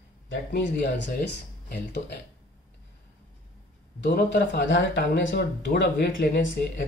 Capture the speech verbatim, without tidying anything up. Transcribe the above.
That means the answer is L. तो दोनों तरफ आधा आधा टांगने से और दो वेट लेने से।